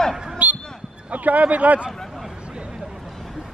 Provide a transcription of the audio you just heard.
Okay, have it, lads.